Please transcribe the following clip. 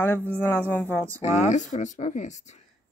Ale znalazłam Wrocław. Jest, Wrocław jest.